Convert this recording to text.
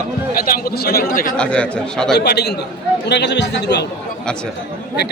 দাম কত সাদা করে দেখেন। আচ্ছা আচ্ছা, সাদা। ওই পাটি কিন্তু ওনার কাছে বেশি দুটো। আচ্ছা।